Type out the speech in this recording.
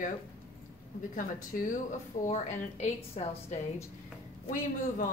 We become a 2, a 4, and an 8 cell stage. We move on.